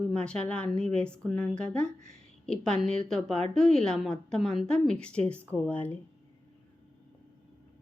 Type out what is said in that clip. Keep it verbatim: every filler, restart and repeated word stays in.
మసాలా అన్నీ వేసుకున్నాం కదా, ఈ పన్నీర్తో పాటు ఇలా మొత్తం అంతా మిక్స్ చేసుకోవాలి.